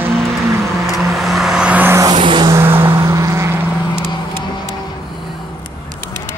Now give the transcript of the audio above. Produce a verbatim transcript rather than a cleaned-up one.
(no speech)